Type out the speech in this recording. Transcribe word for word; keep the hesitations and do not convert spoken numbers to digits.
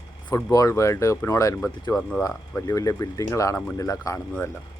Football world കപ്പിനോടനുബന്ധിച്ച് വന്നതാണ്. വലിയ വലിയ ബിൽഡിങ്ങുകളാണ് മുന്നിലാണ് കാണുന്നതെല്ലാം.